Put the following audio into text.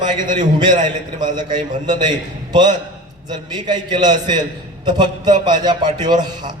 मागे जरी उभे राहिले तरी माझं काही म्हणणं नाही, पण जर मी काही केलं असेल तर फक्त माझ्या पाठीवर.